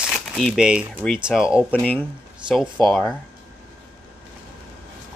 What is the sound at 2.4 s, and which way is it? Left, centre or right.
Speech, centre.